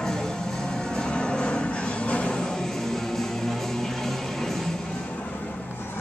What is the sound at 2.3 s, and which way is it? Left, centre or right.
Music, centre.